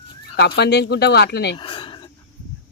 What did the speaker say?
తప్పని తినుకుంటావు అట్లనే.